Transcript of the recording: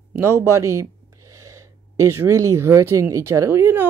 Nobody is really hurting each other.